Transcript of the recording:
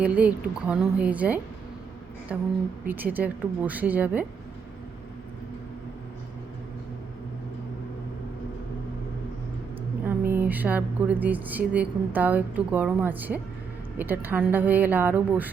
গেলে একটু ঘন হয়ে যায়, তখন পিঠেটা একটু বসে যাবে। আমি সার্ভ করে দিচ্ছি, দেখুন তাও একটু গরম আছে। এটা ঠান্ডা হয়ে গেলে আরও বসে।